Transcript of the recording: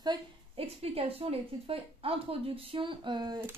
Feuilles explication, les petites feuilles introduction.